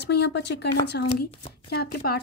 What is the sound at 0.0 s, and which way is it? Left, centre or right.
A woman's voice, left.